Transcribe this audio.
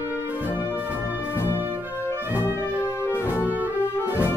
(no speech)